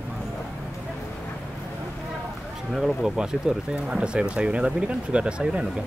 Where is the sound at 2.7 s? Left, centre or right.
Centre.